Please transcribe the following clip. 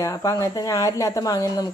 അപ്പോൾ അങ്ങനത്തെ നാരില്ലാത്ത മാങ്ങ നമുക്ക്.